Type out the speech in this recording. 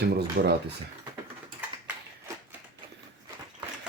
Розбиратися.